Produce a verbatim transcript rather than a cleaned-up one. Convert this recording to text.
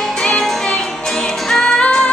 This ain't it.